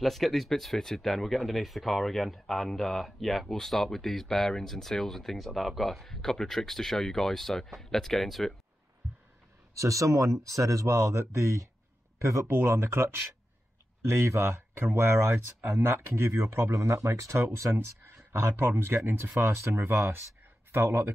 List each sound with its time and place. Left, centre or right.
0.0 s speech: centre
9.8 s speech: right